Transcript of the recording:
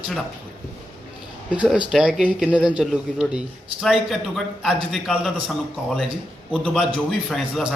جھڑپ ہوئی۔ اک سر، سٹرائیک ایہہ کنے دن چلو گی تہاڈی؟ سٹرائیک گھٹو گھٹ اج تے کل دا تاں سانوں کال ہے جی۔ اس توں بعد جو وی فیصلہ۔